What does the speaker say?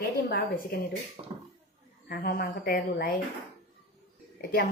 দিম বাৰু, বেছিকৈ নিদিওঁ। হাঁহৰ মাংস তেল ওলাই। এতিয়া।